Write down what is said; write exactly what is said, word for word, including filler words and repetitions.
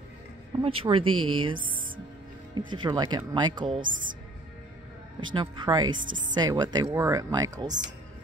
How much were these? I think these were like at Michael's. There's no price to say what they were at Michael's.